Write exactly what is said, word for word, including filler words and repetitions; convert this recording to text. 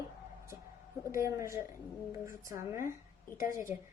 Wiecie, udajemy, że rzucamy i teraz wiecie,